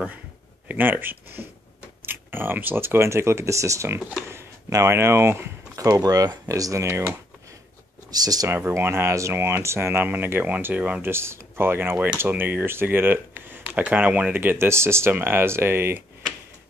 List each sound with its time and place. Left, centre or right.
0.7 s speech: right
4.3 s a sound: right
4.7 s speech: right
5.8 s speech: right
6.4 s speech: right
8.1 s speech: right
8.5 s speech: right
11.1 s speech: right